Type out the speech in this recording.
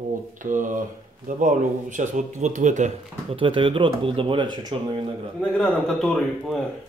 Вот, добавлю сейчас вот в это ведро буду добавлять еще черный виноград. Виноградом, который мы